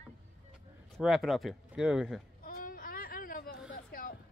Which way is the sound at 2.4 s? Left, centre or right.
Left.